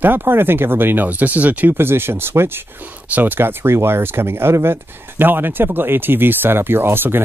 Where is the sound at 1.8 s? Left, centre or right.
Right.